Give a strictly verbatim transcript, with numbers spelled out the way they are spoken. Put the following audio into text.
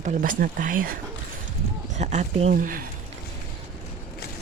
Palabas na tayo sa ating.